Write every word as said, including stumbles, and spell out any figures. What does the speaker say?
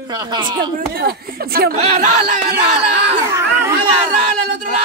Agarrala, agarrala. Agarrala al otro lado.